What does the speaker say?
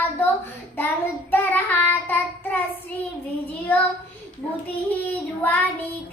ధనుర్ధరః తత్ర శ్రీ విజయో భూతిః ధ్రువాణి.